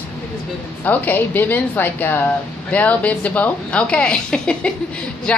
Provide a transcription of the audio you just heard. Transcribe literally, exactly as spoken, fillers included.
I think it's Bivens. Okay, Bivens, like uh, Bell Biv DeVoe. Okay.